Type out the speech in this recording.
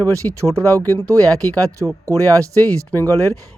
পাশাপাশি ছোটরাও কিন্তু একই কাজ করে আসছে ইস্টবেঙ্গলের।